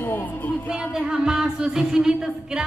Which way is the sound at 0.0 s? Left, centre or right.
Left.